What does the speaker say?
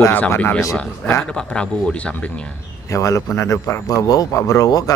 Di sampingnya, Pak. Itu, ya. Ada Pak Prabowo di sampingnya. Ya walaupun ada Pak Prabowo, Pak Prabowo.